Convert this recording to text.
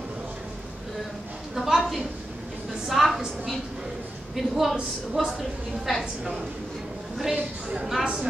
Давати якби захист від гострих інфекцій, там, грип, насморк.